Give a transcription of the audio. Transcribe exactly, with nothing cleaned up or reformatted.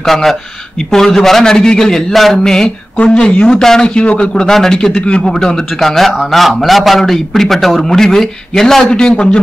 இருக்காங்க. இப்பொழுது வர நடிகைகள் எல்லாருமே கொஞ்சம் யூத்தான ஹீரோக்கள் கூட தான் நடிக்கிறதுக்கு விருப்பப்பட்டு வந்துட்டு இருக்காங்க. ஆனா அமலா பாலோட இப்படிப்பட்ட ஒரு முடிவு எல்லாருக்கிட்டையும் கொஞ்சம்.